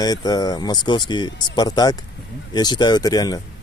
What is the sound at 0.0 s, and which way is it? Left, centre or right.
Speech, centre.